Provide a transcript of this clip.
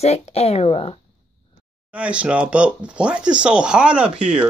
Era. Nice and all, but why is it so hot up here?